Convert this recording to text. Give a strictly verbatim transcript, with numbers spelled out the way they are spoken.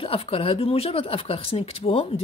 الأفكار هادو مجرد أفكار خصنا نكتبوهم.